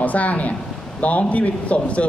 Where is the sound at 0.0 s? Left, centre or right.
Left.